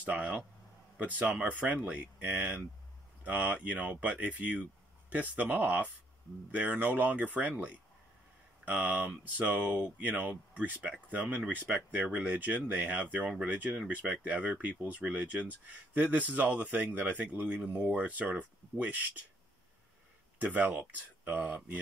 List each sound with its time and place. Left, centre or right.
0.0 s speech: right
8.6 s speech: right
15.4 s speech: right
20.3 s speech: right